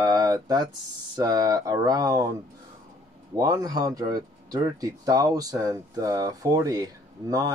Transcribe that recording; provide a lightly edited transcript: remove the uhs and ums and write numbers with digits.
That's around 130,049.